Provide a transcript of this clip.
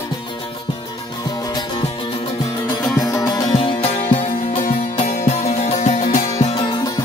(no speech)